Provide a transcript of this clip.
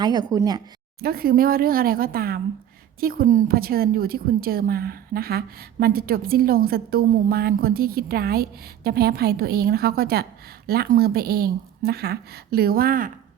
ายกับคุณเนี่ย ก็คือไม่ว่าเรื่องอะไรก็ตาม ที่คุณเผชิญอยู่ที่คุณเจอมานะคะ มันจะจบสิ้นลงศัตรูหมู่มารคนที่คิดร้าย จะแพ้ภัยตัวเองแล้วเขาก็จะละมือไปเองนะคะ หรือว่า